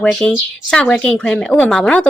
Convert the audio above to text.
ခွဲကိန်းစခွဲကိန်းခွဲမယ်ဥပမာပေါ့နော်။